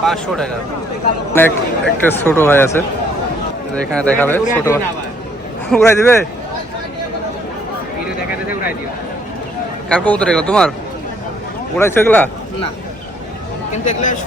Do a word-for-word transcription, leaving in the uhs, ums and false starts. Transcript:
পাঁচশো টাকা। এক একটা ছোট ভাই আছে, এখানে দেখাবে ছোট ভাই। উড়াই দিবে। কার কবুতর এগুলো তোমার? উড়াইছো এগুলা? না, কিন্তু এগুলো।